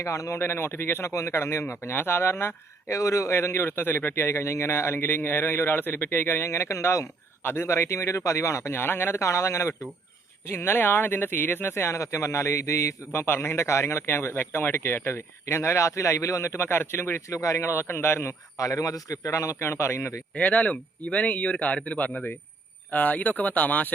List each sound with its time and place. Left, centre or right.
0.0 s a man's voice: left
0.3 s a man's voice: left
2.9 s a man's voice: left
6.5 s speech: left
8.7 s a man's voice: left
9.2 s speech: left
10.4 s a man's voice: left
11.7 s a man's voice: left
13.1 s speech: left
14.1 s speech: left
17.2 s speech: left
18.5 s a man's voice: left
20.3 s speech: left